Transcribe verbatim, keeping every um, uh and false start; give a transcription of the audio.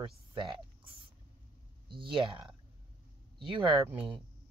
Sex. Yeah, you heard me.